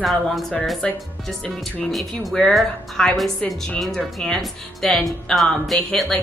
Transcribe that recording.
Not a long sweater, it's like just in between. If you wear high-waisted jeans or pants, then they hit